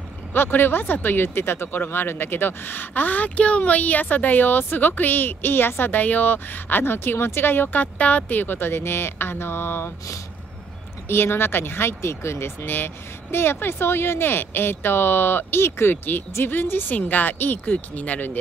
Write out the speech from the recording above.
これわざと言ってたところもあるんだけど、あー、今日もいい朝だよ、すごくいい朝だよ、気持ちが良かったっていうことでね、家の中に入っていくんですね。で、やっぱりそういうね、いい空気、自分自身がいい空気になるんで。